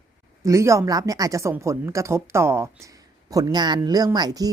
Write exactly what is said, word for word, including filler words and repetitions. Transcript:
หรือยอมรับเนี่ยอาจจะส่งผลกระทบต่อ ผลงานเรื่องใหม่ที่